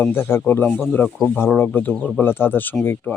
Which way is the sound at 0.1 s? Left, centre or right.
Left.